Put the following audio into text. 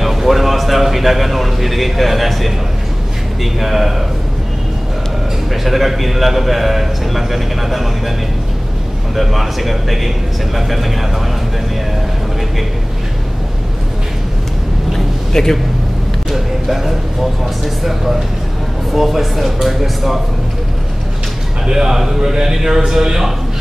ඕනම අවස්ථාවක ක්‍රීඩා කරන ඕනම ක්‍රීඩකයෙක් ලෑස්ති වෙන්න ඕනේ. ඉතින් ප්‍රෙෂර් එකක් තියෙන වෙලාවක සෙල්ලම් කරන කෙනා තමයි මං හිතන්නේ හොඳ මානසිකත්වයකින් සෙල්ලම් කරන කෙනා තමයි මං හිතන්නේ හොඳ ක්‍රීඩකයෙක් වෙන්නේ. Thank you. The game better, more consistent, but fourth is still a very good start for me. And were there any nerves early on?